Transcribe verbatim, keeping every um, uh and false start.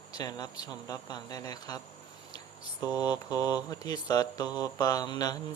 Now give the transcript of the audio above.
เชิญรับชมรับฟังได้เลยครับ โสโพธิสัตโตปางนั้น